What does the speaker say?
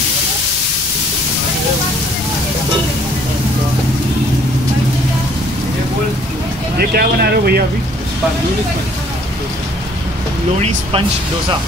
ये क्या बना रहे हो भैया अभी? लोनी स्पंज डोसा।